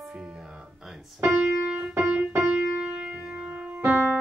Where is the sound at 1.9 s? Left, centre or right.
Right.